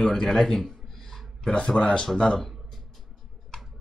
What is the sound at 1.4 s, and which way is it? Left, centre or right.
Speech, left.